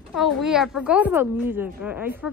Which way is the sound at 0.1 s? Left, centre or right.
Centre.